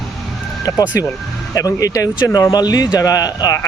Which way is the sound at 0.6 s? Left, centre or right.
Left.